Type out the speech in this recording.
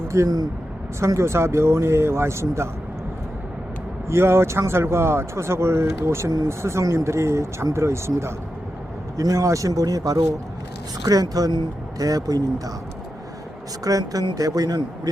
외국인 선교사 묘원에 와 있습니다. 이화의 창설과 초석을 놓으신 스승님들이 잠들어 있습니다. 유명하신 분이 바로 스크랜턴 대부인입니다. 스크랜턴 대부인은 우리